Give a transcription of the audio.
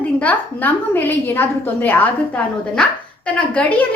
ನಮ್ಮ ಮೇಲೆ ಏನಾದ್ರೂ ತೊಂದರೆ ಆಗುತ್ತಾ ಅನ್ನೋದನ್ನ ತನ್ನ ಗಡಿಯಲ್ಲಿ.